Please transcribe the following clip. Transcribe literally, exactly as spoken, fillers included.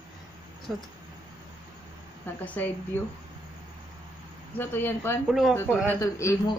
So, Naka side view. Sa to yan kwan? Ulo ako, ah. To imo.